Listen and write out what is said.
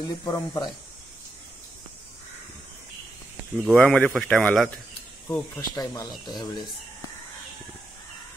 परंपरा आहे. तुम्ही गोव्यामध्ये फर्स्ट टाइम आलात? हो, फर्स्ट टाइम आला होता ह्यावेळेस.